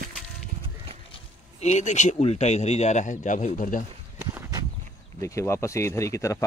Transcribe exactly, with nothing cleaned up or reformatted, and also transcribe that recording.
ये देखिए उल्टा इधर ही जा रहा है, जा भाई उधर जा। देखिए वापस ये इधर ही की तरफ।